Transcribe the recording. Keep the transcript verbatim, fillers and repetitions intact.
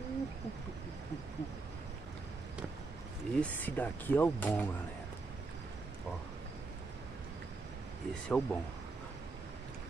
Esse daqui é o bom, galera. Ó. Esse é o bom.